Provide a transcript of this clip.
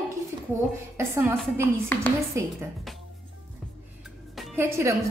Que ficou essa nossa delícia de receita. Retiramos.